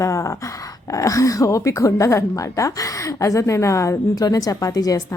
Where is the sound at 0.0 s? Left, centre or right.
Left.